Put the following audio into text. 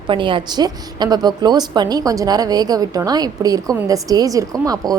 பண்ணியாச்சு. நம்ம இப்போ க்ளோஸ் பண்ணி கொஞ்ச நேரம் வேக விட்டோம்னா இப்படி இருக்கும், இந்த ஸ்டேஜ் இருக்கும். அப்போது.